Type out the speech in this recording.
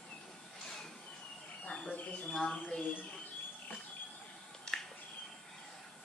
បាទបើគេសងំគេ។